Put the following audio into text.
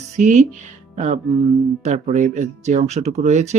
C, তারপরে যে অংশটুকু রয়েছে।